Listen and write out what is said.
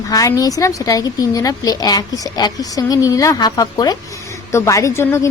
ভাঁড় নিয়েছিলাম, সেটা আর কি তিনজনের একই সঙ্গে নিয়ে নিলাম হাফ হাফ করে। তো বাড়ির জন্য।